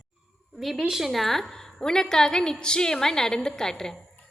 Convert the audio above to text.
விபீஷணா, உனக்காக நிச்சயமாக நடந்து காட்டுறேன்.